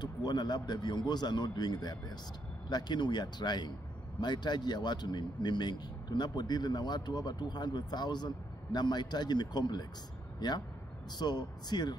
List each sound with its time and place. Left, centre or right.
0.0 s a man's voice: left